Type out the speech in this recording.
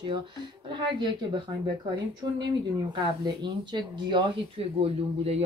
یا حالا هر گیاهی که بخوایم بکاریم، چون نمی‌دونیم قبل این چه گیاهی توی گلدون بوده.